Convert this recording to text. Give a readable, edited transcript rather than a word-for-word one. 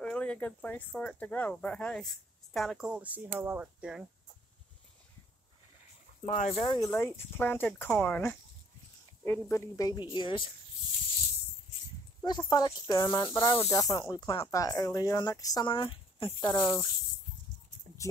Really a good place for it to grow, but hey, it's kind of cool to see how well it's doing. My very late planted corn, itty bitty baby ears. It was a fun experiment, but I will definitely plant that earlier next summer instead of